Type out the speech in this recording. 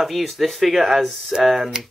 I've used this figure as